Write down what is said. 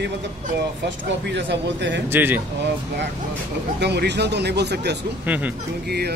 ये मतलब first copy जैसा बोलते हैं। जी जी, एकदम ओरिजिनल तो नहीं बोल सकते इसको, क्योंकि।